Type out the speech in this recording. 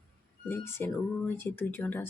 দেখছেন ওই যে দুজন।